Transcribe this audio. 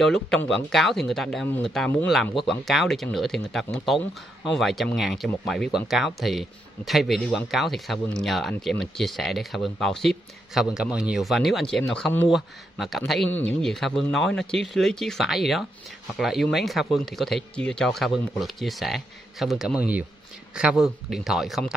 Đôi lúc trong quảng cáo thì người ta muốn làm cái quảng cáo đi chăng nữa thì người ta cũng tốn vài trăm ngàn cho một bài viết quảng cáo, thì thay vì đi quảng cáo thì Kha Vương nhờ anh chị em mình chia sẻ để Kha Vương bao ship. Kha Vương cảm ơn nhiều. Và nếu anh chị em nào không mua mà cảm thấy những gì Kha Vương nói nó chí lý chí phải gì đó, hoặc là yêu mến Kha Vương thì có thể chia cho Kha Vương một lượt chia sẻ. Kha Vương cảm ơn nhiều. Kha Vương, điện thoại 08.